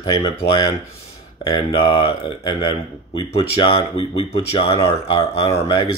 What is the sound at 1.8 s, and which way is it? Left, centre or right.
Speech, left.